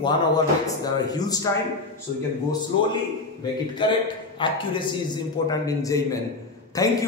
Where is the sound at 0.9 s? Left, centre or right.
Centre.